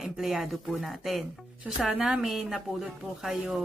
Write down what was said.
Empleyado po natin. So sana may napulot po kayo.